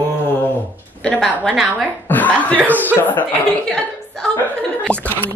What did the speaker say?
Been about 1 hour in the bathroom staring at himself. He's calling.